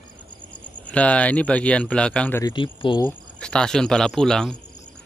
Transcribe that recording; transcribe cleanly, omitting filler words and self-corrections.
Nah, ini bagian belakang dari depo stasiun Balapulang.